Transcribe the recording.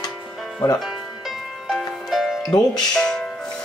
Voilà. Donc,